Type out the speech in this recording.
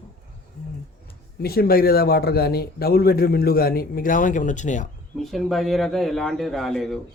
Machine Bhagiratha water కానీ, double bedroom ఇండ్లు కానీ మీ గ్రామానికి ఏమైనా వచ్చినాయా? మిషన్ భగీరథ ఎలాంటిది రాలేదు.